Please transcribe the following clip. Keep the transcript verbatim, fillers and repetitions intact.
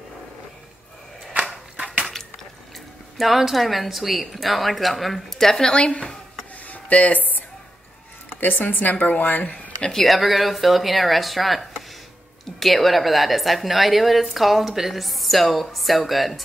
That one's not even sweet. I don't like that one. Definitely this. This one's number one. If you ever go to a Filipino restaurant, get whatever that is. I have no idea what it's called, but it is so, so good.